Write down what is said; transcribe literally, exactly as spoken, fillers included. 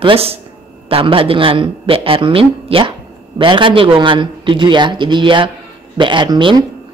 Plus tambah dengan B R min ya. B R kan dia golongan tujuh ya, jadi dia B R min.